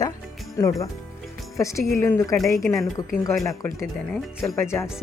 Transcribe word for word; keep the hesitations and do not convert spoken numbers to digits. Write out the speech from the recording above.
ನೋಡುವ. ಫಸ್ಟಿಗೆ ಇಲ್ಲೊಂದು ಕಡಾಯಿಗೆ ನಾನು ಕುಕ್ಕಿಂಗ್ ಆಯಿಲ್ ಹಾಕ್ಕೊಳ್ತಿದ್ದೇನೆ. ಸ್ವಲ್ಪ ಜಾಸ್ತಿ.